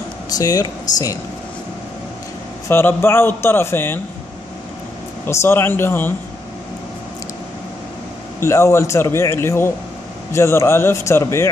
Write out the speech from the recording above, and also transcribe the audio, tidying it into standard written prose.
تصير س. فربعوا الطرفين وصار عندهم الأول تربيع اللي هو جذر ألف تربيع.